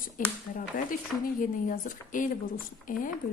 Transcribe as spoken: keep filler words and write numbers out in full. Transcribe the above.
L bərabərdir. Q-nin yerinə yazırıq L vurulsun E.